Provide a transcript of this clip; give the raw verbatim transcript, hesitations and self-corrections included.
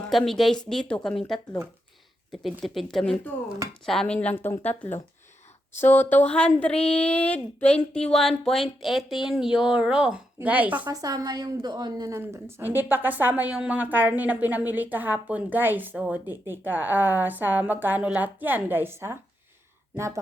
Kami guys dito, kaming tatlo. Tipid-tipid kami. Ito. Sa amin lang tong tatlo. So, two hundred twenty-one point one eight euro, guys. Hindi pa kasama yung doon na nandun sa... Hindi pa kasama yung mga karne na pinamili kahapon, guys. So, di, di ka, ah, sa magkano lahat yan, guys, ha? Napaka